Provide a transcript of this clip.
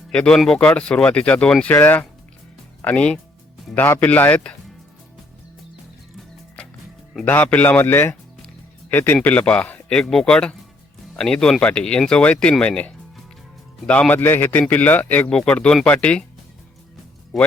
हे दोन बोकड, सुरुवातीच्या दोन शेळ्या आणि 10 पिल्लं आहेत. 10 पिल्लामधले हे तीन पिल्लं पहा, एक बोकड आणि दोन पाटी. यांचं वय 3 महिने. 10मधले हे तीन पिल्लं, एक बोकड, दोन पाटी. वय.